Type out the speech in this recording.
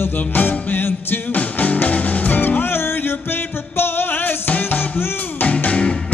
The milkman too. I heard your paper boy sing the blues.